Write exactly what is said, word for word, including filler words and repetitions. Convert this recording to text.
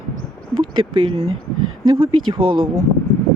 Будьте пильні, не губіть голову.